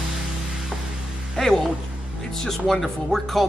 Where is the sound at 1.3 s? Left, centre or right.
Centre.